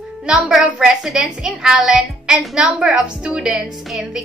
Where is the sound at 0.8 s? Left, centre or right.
Centre.